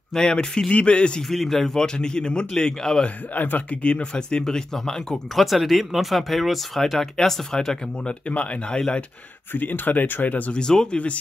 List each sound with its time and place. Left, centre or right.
0.1 s a man's voice: centre
1.3 s a man's voice: centre
3.3 s speech: left; by 5.4 s centre
5.4 s speech: centre
8.3 s speech: left
9.5 s speech: left
10.5 s a man's voice: centre